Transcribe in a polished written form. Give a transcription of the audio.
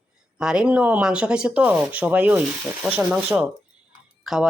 আর এমন মাংস খাইছে তো সবাই, ওই কষার মাংস খাওয়া।